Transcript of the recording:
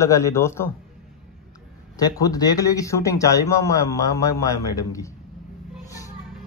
लगा लिए दोस्तों, ते खुद देख लियो कि शूटिंग चाहिए माया मैडम की।